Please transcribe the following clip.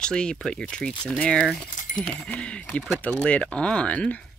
You put your treats in there. You put the lid on.